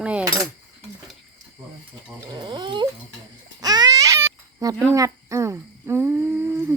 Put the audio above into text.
แน่เพิ่น งัดเป็นงัด